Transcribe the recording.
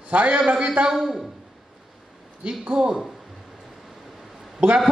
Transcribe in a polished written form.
Saya bagi tahu, ikut. Berapa?